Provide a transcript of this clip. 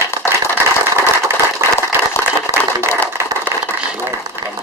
Se dire que voilà,